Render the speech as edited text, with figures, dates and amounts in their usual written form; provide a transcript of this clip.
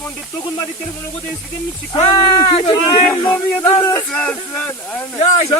Dokunmadı telefonu, o kadar eskiden mi çıktı? Ay, Sen. Ya.